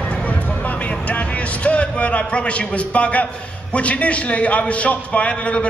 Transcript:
For Mummy and Daddy. His third word, I promise you, was bugger, which initially I was shocked by and a little bit.